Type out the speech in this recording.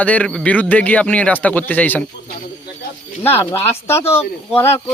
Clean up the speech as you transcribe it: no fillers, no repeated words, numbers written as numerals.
তাদের বিরুদ্ধে গিয়ে আপনি রাস্তা করতে চাইছেন? না, রাস্তা তো করার।